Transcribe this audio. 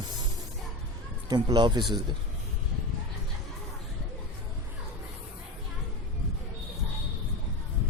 Temple office ఇది.